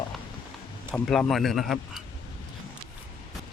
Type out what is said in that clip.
ทำพลำหน่อยหนึ่งนะครับ